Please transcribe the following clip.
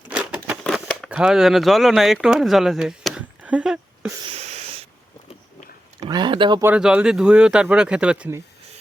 খাওয়া যায় না, জলও না, একটুখানি জল আছে। হ্যাঁ দেখো, পরে জল দিয়ে ধুয়েও তারপরে খেতে পারছি না।